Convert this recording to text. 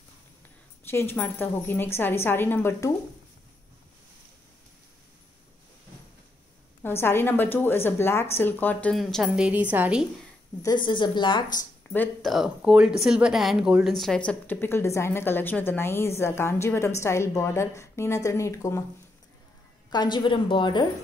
Change ಮಾಡ್ತಾ ಹೋಗಿ. Next saree, saree number 2. Saree number 2 is a black silk cotton Chanderi saree. This is a black with gold, silver and golden stripes, a typical designer collection with a nice Kanjivaram style border. ನೀನ್ ಹತ್ರನೇ ಇಟ್ಕೊಮ್ಮ. Kanjivaram border.